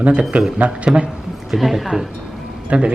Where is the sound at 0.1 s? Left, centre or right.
Right.